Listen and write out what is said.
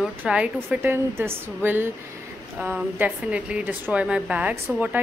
Try to fit in, this will definitely destroy my bag. So what I